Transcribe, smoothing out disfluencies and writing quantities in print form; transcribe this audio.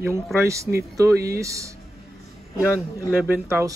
Yung price nito is yan, 11,000.